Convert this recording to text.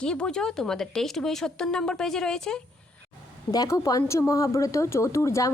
কি বোঝো? তোমাদের টেক্সট বই 70 নম্বর পেজে রয়েছে। দেখো, পঞ্চমহাব্রত, চতুর্যাম।